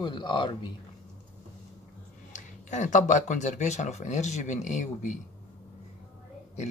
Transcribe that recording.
وال RB. يعني نطبق ال conservation of energy بين A و B.